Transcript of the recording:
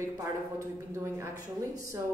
Big part of what we've been doing actually. So.